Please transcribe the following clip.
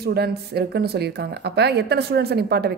Students இருக்குன்னு சொல்லியிருக்காங்க. அப்போ எத்தனை ஸ்டூடெண்ட்ஸை நிப்பாட்ட?